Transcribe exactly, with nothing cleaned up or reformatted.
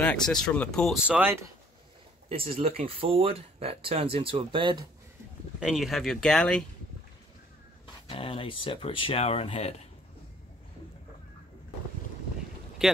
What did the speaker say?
Access from the port side. This is looking forward, that turns into a bed. Then you have your galley and a separate shower and head. Again,